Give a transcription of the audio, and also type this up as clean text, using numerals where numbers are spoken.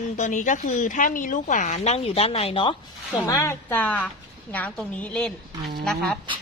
ตัวนี้ก็คือถ้ามีลูกหลานนั่งอยู่ด้านในเนาะส่วนมากจะง้างตรงนี้เล่นนะครับ